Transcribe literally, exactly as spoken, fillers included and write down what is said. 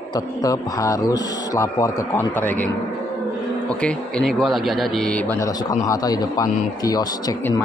Tetap harus lapor ke konter ya, geng. Oke, ini gue lagi ada di Bandara Soekarno-Hatta di depan kios check-in.